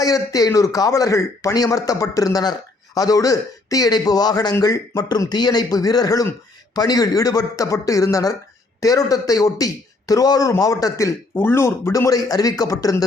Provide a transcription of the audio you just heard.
1500 காவலர்கள் பணியமர்த்தப்பட்டிருந்தனர். அதோடு தீயணைப்பு வாகனங்கள் மற்றும் தீயணைப்பு வீரர்களும் பணியில் ஈடுபடுத்தப்பட்டு இருந்தனர். தேரோட்டத்தை ஒட்டி திருவாரூர் மாவட்டத்தில் உள்ளூர் விடுமுறை அறிவிக்கப்பட்டிருந்தது.